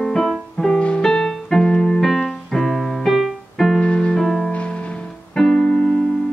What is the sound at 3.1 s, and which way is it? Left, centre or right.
Music, centre.